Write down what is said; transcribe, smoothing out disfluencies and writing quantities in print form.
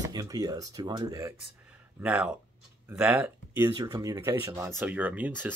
MPS 200X. Now, that is your communication line. So your immune system.